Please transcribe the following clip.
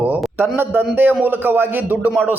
ತನ್ನ ದಂಧೆಯ ಮೂಲಕವಾಗಿ ದುಡ್ಡು ಮಾಡೋ.